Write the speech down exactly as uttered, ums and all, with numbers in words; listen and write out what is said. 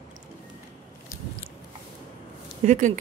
இதுக்கு.